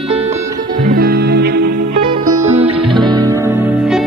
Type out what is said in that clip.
(no speech)